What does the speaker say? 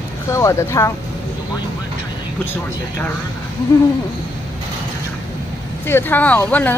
喝我的汤。不吃你的肝。这个汤啊，我问了。